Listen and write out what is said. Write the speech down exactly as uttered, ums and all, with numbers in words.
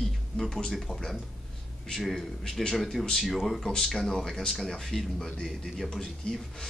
Me pose des problèmes. Je n'ai jamais été aussi heureux qu'en scannant avec un scanner film des, des diapositives.